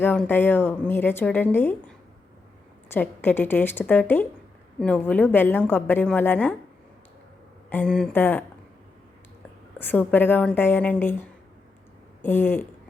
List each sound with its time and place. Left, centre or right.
0.0 s a woman's voice: centre
2.9 s a woman's voice: centre
7.7 s a woman's voice: centre
9.7 s a woman's voice: centre
12.2 s a woman's voice: centre